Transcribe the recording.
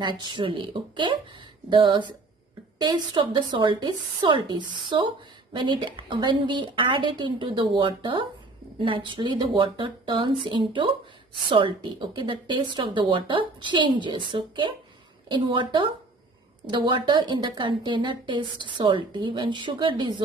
Naturally, okay, the taste of the salt is salty. So when we add it into the water, naturally the water turns into salty. Okay, the taste of the water changes. Okay, in water, the water in the container tastes salty. When sugar dissolves.